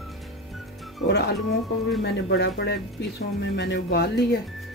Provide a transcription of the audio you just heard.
और आलूओं को भी मैंने बड़ा बड़े पीसों में मैंने उबाल लिया।